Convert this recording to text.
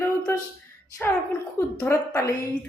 তো সারাক্ষণ খুদ ধরার তালেই।